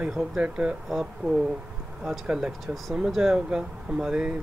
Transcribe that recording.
I hope that आपको आज का लेक्चर समझ आया होगा। हमारे।